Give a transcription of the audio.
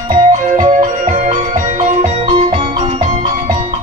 (no speech)